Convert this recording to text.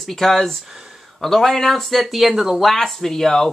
Because although I announced it at the end of the last video,